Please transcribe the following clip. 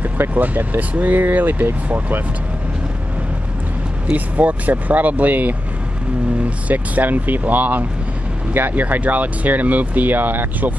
A quick look at this really big forklift. These forks are probably 6-7 feet long. You got your hydraulics here to move the actual